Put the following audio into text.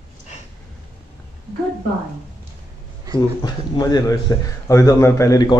Goodbye. मजे लो इससे। अभी तो मैं पहले रिकॉर्ड।